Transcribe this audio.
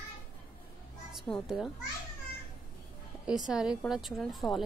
స్మూత్గా. ఈ శారీ కూడా చూడండి, ఫాలింగ్.